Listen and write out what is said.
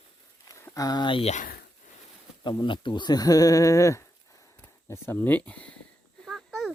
Yam, tau mus no tus xwb. Xam ni.